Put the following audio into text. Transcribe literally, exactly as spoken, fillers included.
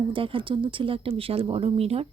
দেখার জন্য ছিল একটা বিশাল বড় মিরর।